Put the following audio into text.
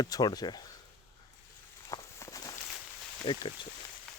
છોડ છે, એક જ છોડ.